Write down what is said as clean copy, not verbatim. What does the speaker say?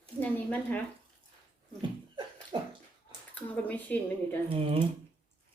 นั่นนี่มันฮะ มันก็มีชิ้นมันอยู่จ้ะ อืม.